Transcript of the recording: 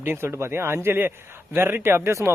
அப்படின்னு சொல்லிட்டு பார்த்தீங்கன்னா அஞ்சலியே வெரைட்டி அப்படியே சும்மா.